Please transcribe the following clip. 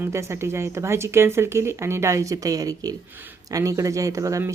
मग त्यासाठी जे आहे तर भाजी कॅन्सल केली आणि डाळीची तयारी केली. आणि इकडं जे आहे तर बघा मी.